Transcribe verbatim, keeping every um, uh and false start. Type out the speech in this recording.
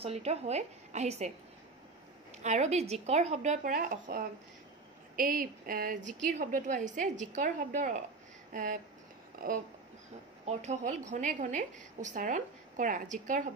প্ৰচলিত হৈ আহিছে। আৰবী জিকৰ শব্দৰ পৰা এই জিকিৰ শব্দটো আহিছে। জিকৰ শব্দৰ অৰ্থ হ'ল ঘনে ঘনে উচ্চাৰণ কৰা। জিকৰ।